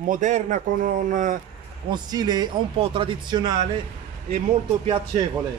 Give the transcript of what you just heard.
Moderna con un stile un po' tradizionale e molto piacevole.